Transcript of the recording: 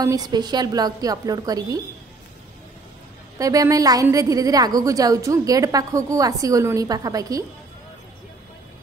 Special ବ୍ଲଗ୍ଟି upload କରିବି। ତ ଏବେ ଆମେ ଲାଇନ୍ରେ ଧୀରେ ଧୀରେ ଆଗକୁ ଯାଉଛୁ, ଗେଟ୍ ପାଖକୁ ଆସିଗଲୁଣି ପାଖାପାଖି।